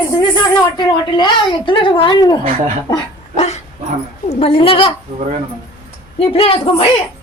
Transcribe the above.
Hotel hotel ఎట్లా వాళ్ళు బలిందగా. నీ ప్లేట్ ఎత్తుకోపోయి.